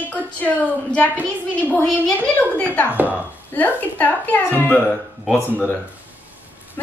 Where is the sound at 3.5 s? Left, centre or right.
Centre.